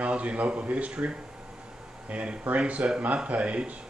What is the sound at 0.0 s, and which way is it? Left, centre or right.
Speech, right.